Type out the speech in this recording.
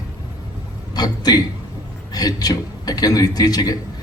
ಭಕ್ತಿ ಹೆಚ್ಚು. ಯಾಕೆಂದರೆ ಇತ್ತೀಚೆಗೆ.